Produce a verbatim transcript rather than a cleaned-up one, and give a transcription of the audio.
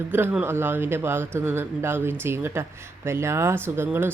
അനുഗ്രഹങ്ങളും അള്ളാഹുവിന്റെ ഭാഗത്തു നിന്ന് ഉണ്ടാവുകയും ചെയ്യും കേട്ടോ. അപ്പോൾ എല്ലാ സുഖങ്ങളും.